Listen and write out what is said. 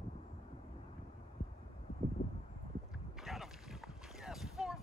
Got him. Yes, 4.